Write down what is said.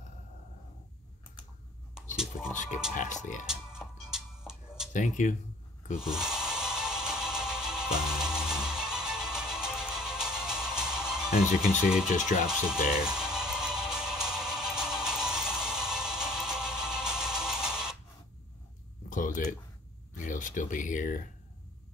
See if we can skip past the ad. Thank you, Google. Bye. As you can see, it just drops it there. Close it. It'll still be here.